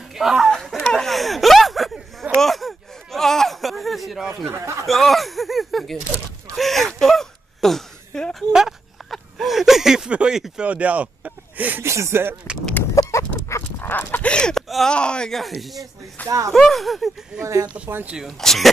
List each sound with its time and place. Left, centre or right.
0.1 s speech: centre
0.8 s a sound: centre
4.5 s speech: right
4.8 s speech: centre; by 11.8 s right
11.8 s speech: right
12.9 s dog: left
13.7 s speech: left; by 15.8 s centre
16.3 s speech: right
16.5 s speech: centre
17.4 s speech: right
18.2 s speech: centre